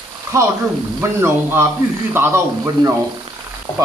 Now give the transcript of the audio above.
靠制5分钟啊，必须达到5分钟。